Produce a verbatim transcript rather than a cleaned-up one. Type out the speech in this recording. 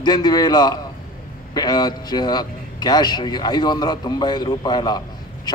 పద్దెనిమిది వేల క్యాష్, ఐదు వందల తొంభై ఐదు రూపాయల.